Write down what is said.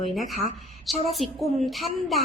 ยนะคะ ชาวราศีกุมภ์ท่านใด